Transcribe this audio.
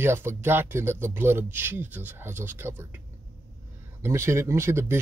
Have forgotten that the blood of Jesus has us covered. Let me say the vision.